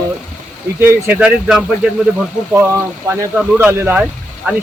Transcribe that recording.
इथे शेजारीच ग्रामपंचायतमध्ये भरपूर पाण्याचा लोड आलेला आहे आणि.